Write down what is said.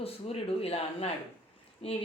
సూర్యుడు ఇలా అన్నాడు. నీ.